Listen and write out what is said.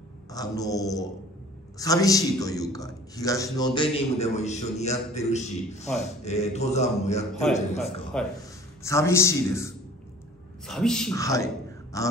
寂しいというか、東のデニムでも一緒にやってるし、登山もやってるじゃないですか。寂しいです。寂しい。はい。